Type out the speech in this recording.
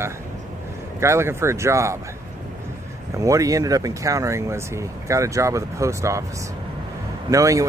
Guy looking for a job. And what he ended up encountering was he got a job at the post office, knowing it